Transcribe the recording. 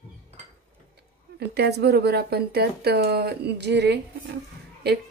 त्याचबरोबर आपण त्यात जिरे 1